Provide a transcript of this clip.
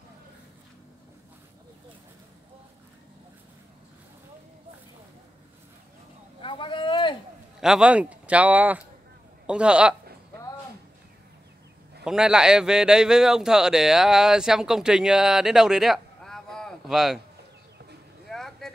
Chào bác ơi. À vâng, chào ông thợ ạ. Hôm nay lại về đây với ông thợ để xem công trình đến đâu rồi đấy ạ. À, vâng. Vâng.